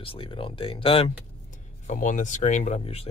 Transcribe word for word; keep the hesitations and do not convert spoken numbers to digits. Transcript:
Just leave it on date and time if I'm on this screen, but I'm usually